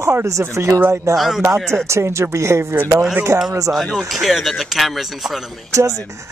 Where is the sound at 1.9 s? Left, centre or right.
Right.